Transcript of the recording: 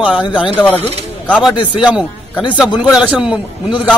అనేంత వరకు. కాబట్టి సీఎం కనీసం మునుగోడు ఎలక్షన్ ముందు.